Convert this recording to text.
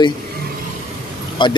Are